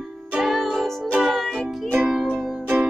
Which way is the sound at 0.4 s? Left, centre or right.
Centre.